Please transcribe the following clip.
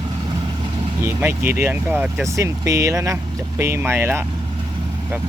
อีกไม่กี่เดือนก็จะสิ้นปีแล้วนะ จะปีใหม่แล้ว ก็